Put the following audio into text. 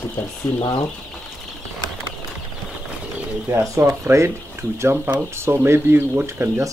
You can see now they are so afraid to jump out. So maybe what you can just